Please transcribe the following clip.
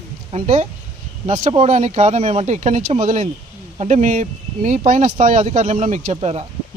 అంటే నష్టపోవడానికి కారణం ఏమంటే ఇక్కడి నుంచే మొదలైంది. అంటే మీ పైన స్థాయి అధికారులు ఏమన్నా మీకు చెప్పారా?